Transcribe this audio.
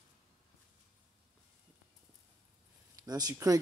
Now she crank.